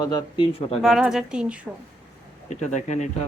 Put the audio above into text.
12,300 টাকা। 12,300। এটা দেখেন, এটা।